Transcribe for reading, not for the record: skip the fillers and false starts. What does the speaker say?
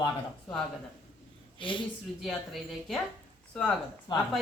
സ്വാഗതം. സ്വാഗതം. AV's രുചിയാത്രയിലേക്ക് സ്വാഗതം. അപ്പൊ.